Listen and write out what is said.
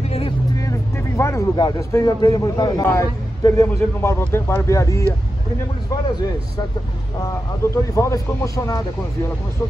Ele teve em vários lugares. Nós prendemos ele numa barbearia, prendemos eles várias vezes. A doutora Ivalda ficou emocionada quando viu, ela começou.